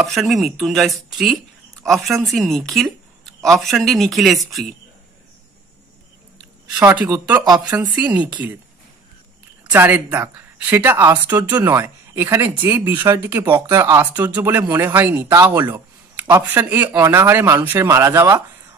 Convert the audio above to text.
Option B Mrityunjay স্ত্রী, option C Nikhil, option D নিখিলের স্ত্রী। সঠিক উত্তর অপশন সি নিখিল। চারের দাগ, সেটা আশ্চর্য নয়। এখানে যে বিষয়টিকে বক্তার আশ্চর্য বলে মনে হয়নি তা হলো অপশন এ অনাহারে মানুষের মারা যাওয়া,